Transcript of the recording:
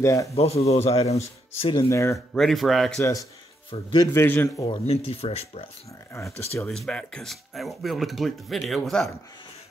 That both of those items sit in there ready for access for good vision or minty fresh breath. All right, I have to steal these back because I won't be able to complete the video without them.